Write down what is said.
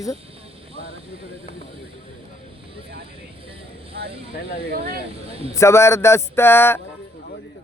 जबरदस्त.